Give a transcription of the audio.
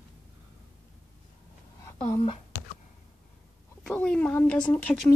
Hopefully mom doesn't catch me.